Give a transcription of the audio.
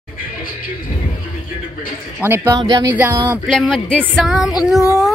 On n'est pas en Bermuda en plein mois de décembre, nous.